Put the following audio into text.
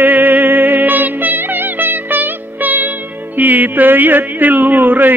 இதயத்தில் உறை.